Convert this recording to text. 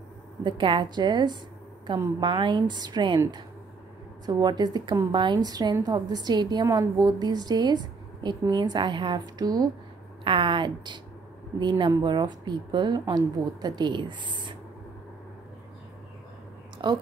The catch is combined strength. So what is the combined strength of the stadium on both these days? It means I have to add the number of people on both the days.